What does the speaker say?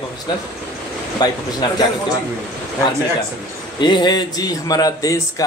Professional, by profession आप क्या करते हैं? आर्मी का। ये है जी हमारा देश का।